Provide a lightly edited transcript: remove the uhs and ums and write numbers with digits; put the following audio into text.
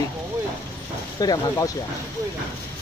这两盘包起来。